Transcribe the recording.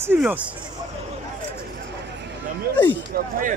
Serious. Hey.